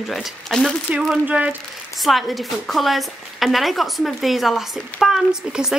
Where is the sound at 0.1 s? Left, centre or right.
Centre.